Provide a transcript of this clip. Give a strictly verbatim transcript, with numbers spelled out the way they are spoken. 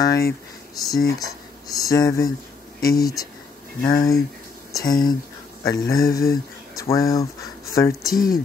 Five, six, seven, eight, nine, ten, eleven, twelve, thirteen.